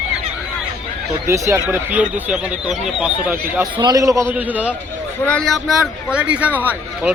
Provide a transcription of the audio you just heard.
তো দেশি একবারে পিওর দেশি আপনাদের দেখতে পাচ্ছেন যে 500 টাকা কেজি। আর সোনালিগুলো কত চলছে দাদা? সোনালি আপনার কোয়ালিটি হিসাবে হয়।